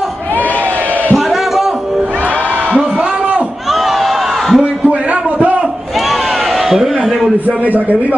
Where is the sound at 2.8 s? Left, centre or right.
Centre.